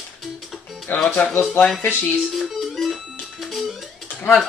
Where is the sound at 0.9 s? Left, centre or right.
Left.